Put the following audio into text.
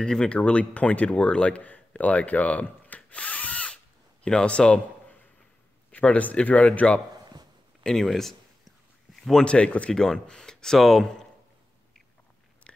You're giving like a really pointed word, like you know. So if you're about to drop, anyways, one take. Let's get going. So.